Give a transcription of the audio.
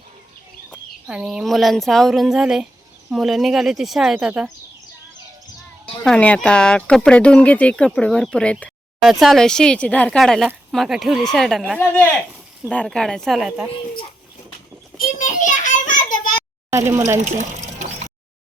आणि मुलांचं आवरून झाले, मुलं निघाले ते शाळेत आता. आणि आता कपडे धुवून घेते, कपडे भरपूर आहेत. चालू आहे शेळीची धार काढायला. माका ठेवली शर्टांना धार काढायला चालू आहे आता. आले मुलांचे.